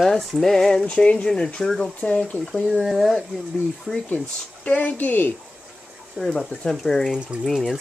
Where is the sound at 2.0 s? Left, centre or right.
Left.